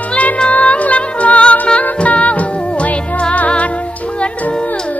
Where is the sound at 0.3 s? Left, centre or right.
Left.